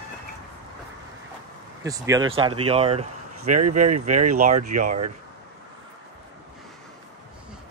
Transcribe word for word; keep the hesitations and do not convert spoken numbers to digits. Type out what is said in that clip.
This is the other side of the yard. Very, very, very large yard.